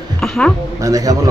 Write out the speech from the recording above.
Ajá. Manejamos.